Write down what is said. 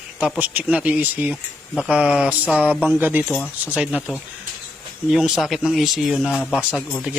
Tapos check natin yung ECU. Baka sa bangga dito, sa side na to, yung socket ng ECU na basag or di.